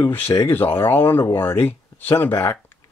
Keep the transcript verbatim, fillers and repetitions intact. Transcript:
SIG is all, they're all under warranty. Sent them back.